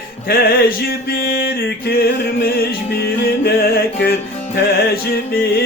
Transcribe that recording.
Te ji bîr kir min ji bîr nekir, te ji bîr.